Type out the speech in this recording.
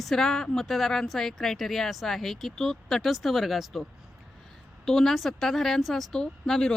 तिसरा मतदारांचा एक क्रायटेरिया असा आहे की तो तटस्थ वर्ग असतो. तो ना सत्ताधाऱ्यांचा असतो ना विरोध.